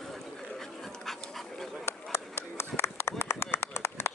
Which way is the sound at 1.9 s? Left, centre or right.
Left.